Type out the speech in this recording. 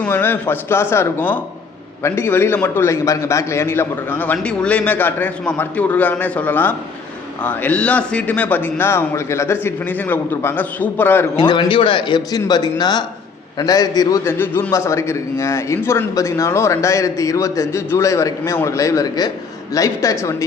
First கிளாஸாக இருக்கும். வண்டிக்கு வெளியில் மட்டும் இல்லை, இங்கே பாருங்கள், பேக்கில் ஏணிலாம் போட்டிருக்காங்க. வண்டி உள்ளேயுமே காட்டுறேன், சும்மா மரட்டி விட்ருக்காங்கன்னே சொல்லலாம். எல்லா சீட்டுமே பார்த்தீங்கன்னா உங்களுக்கு லெதர் சீட் ஃபினிஷிங்கில் கொடுத்துருப்பாங்க. சூப்பராக இருக்கும். இந்த வண்டியோட எஃப்சின்னு பார்த்தீங்கன்னா 2025 ஜூன் மாதம் வரைக்கும் இருக்குங்க. இன்சூரன்ஸ் பார்த்தீங்கன்னாலும் 2025 ஜூலை வரைக்குமே உங்களுக்கு லைவில் இருக்குது. லைஃப் டேக்ஸ் வண்டி.